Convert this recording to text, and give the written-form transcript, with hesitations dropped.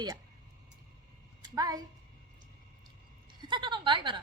Bye bye പറ.